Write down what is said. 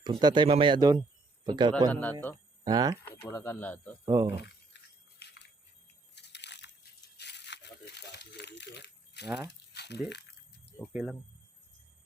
Punta tayo mamaya doon. Pagka Purakan na to. Ha? Purakan na to. Oo. Ha? Hindi. Okay lang.